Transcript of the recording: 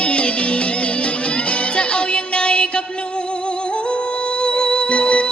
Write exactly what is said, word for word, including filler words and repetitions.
ดี จะเอายังไงกับหนู